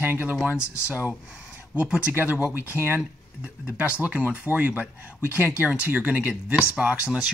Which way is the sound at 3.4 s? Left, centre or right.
Centre.